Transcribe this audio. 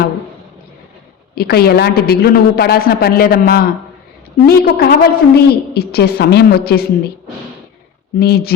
ఇక ఎలాంటి దిగులు నువ్వు పడాల్సిన పని లేదమ్మా. నీకు కావాల్సింది ఇచ్చే సమయం వచ్చేసింది. నీ.